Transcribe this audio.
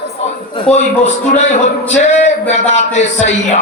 ওই বস্তুটাই হচ্ছে বেদাতে সাইয়্যা।